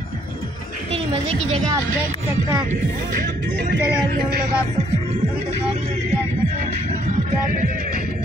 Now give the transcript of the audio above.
इतनी मज़े की जगह आप देख सकते हैं। चले अभी हम लोग आपको अभी तो गाड़ी में।